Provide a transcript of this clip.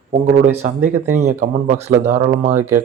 உங்களுடைய சந்தேகத்தை நீங்கள் கமெண்ட் பாக்ஸில் தாராளமாக கேட்கலாம்.